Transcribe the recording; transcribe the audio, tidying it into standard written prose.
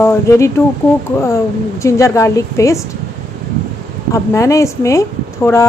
Ready to cook ginger garlic paste. अब मैंने इसमें थोड़ा